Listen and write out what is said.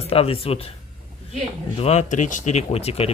Осталось вот 2, 3, 4 котика.